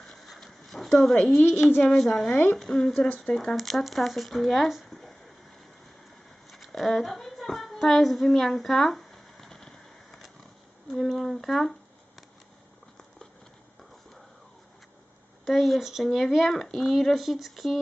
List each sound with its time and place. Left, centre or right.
0.1 s horse: centre
0.9 s speech: centre
2.3 s speech: left
2.6 s speech: centre
6.5 s a sound: centre
10.9 s speech: centre
15.4 s speech: centre